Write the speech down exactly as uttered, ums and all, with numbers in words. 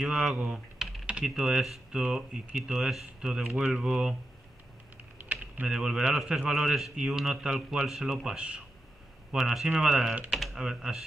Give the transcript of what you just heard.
Yo hago, quito esto y quito esto, devuelvo, me devolverá los tres valores y uno tal cual se lo paso. Bueno, así me va a dar, a ver, así.